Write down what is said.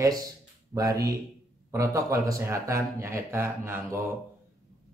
S bari protokol kesehatan nyaeta nganggo.